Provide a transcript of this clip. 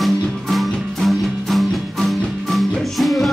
When she